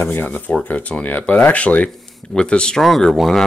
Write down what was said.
Haven't gotten the 4 coats on yet, but actually with this stronger one, I